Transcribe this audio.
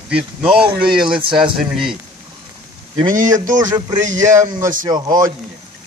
Відновлює лице землі. І мені є дуже приємно сьогодні.